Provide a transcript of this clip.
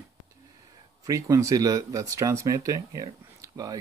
Frequency that's transmitting here, like.